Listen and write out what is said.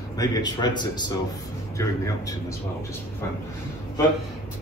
Maybe it shreds itself during the auction as well, just for fun. But